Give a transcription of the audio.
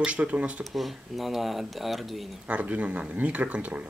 Что это у нас такое? Nano Arduino. Arduino Nano. Микроконтроллер.